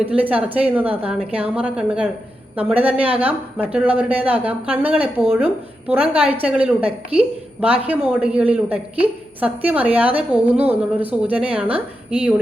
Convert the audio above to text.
യൂണിറ്റിൽ ചർച്ച ചെയ്യുന്നത് അതാണ്. ക്യാമറ കണ്ണുകൾ നമ്മുടെ തന്നെ ആകാം, മറ്റുള്ളവരുടേതാകാം. കണ്ണുകൾ എപ്പോഴും പുറം കാഴ്ചകളിൽ ഉടക്കി, ബാഹ്യമോടികളിൽ ഉടക്കി സത്യമറിയാതെ പോകുന്നു എന്നുള്ളൊരു സൂചനയാണ് ഈ.